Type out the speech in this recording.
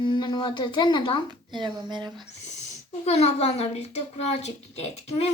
Neden? Merhaba merhaba. Bugün ablamla birlikte kura çekeceğiz. Kimin